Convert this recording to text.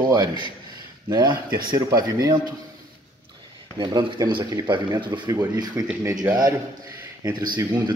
Né? Terceiro pavimento. Lembrando que temos aquele pavimento do frigorífico intermediário entre o segundo e